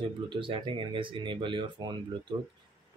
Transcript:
Bluetooth setting and guys enable your phone Bluetooth.